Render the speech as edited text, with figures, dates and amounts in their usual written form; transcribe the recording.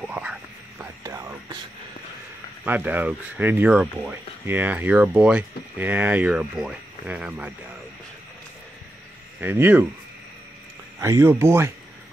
Are. My dogs. My dogs. And you're a boy. Yeah, you're a boy. Yeah, you're a boy. Yeah, my dogs. And you. Are you a boy?